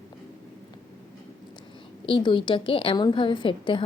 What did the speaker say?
এই দইটাকে এমনভাবে ফেটতে হবে।